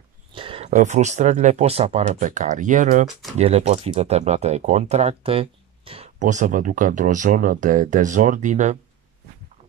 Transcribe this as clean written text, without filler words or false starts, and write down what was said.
Frustrările pot să apară pe carieră, ele pot fi determinate de contracte, pot să vă ducă într-o zonă de dezordine.